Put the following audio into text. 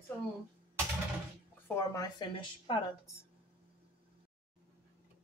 Tuned for my finished products.